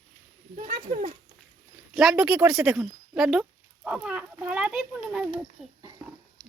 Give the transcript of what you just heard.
লাড্ডু কি করছে দেখুন, লাড্ডু। ও ভাড়াবি পুঁটি মাছ ধরছে।